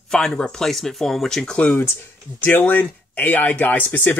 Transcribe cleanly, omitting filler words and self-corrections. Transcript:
Find a replacement for him, which includes Dylan, AI Guy, specifically.